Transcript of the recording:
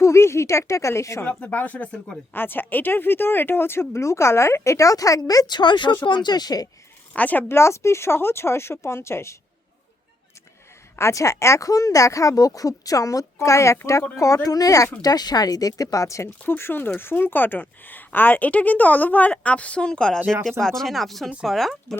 খুবই হিট একটা কালেকশন। এগুলো আপনার 1200 টাকা সেল করে। আচ্ছা, এটার ভিতর এটা হচ্ছে ব্লু কালার, এটাও থাকবে 650-এ। আচ্ছা, ব্লাউজ পিস সহ 650। আচ্ছা, এখন দেখাবো খুব চমৎকার একটা কটনের একটা শাড়ি, দেখতে পাচ্ছেন খুব সুন্দর ফুল কটন। আর এটা কিন্তু অল ওভার আপসন করা, দেখতে পাচ্ছেন আপসন করা।